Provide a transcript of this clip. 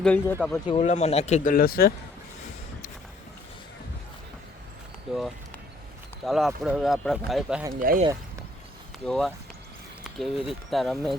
ગયેલ છે કે પછી ઓલામાં નાખી ગયેલ હશે. તો ચાલો, આપણે હવે આપણા ભાઈ પાસે જઈએ જોવા કેવી રીતના રમે.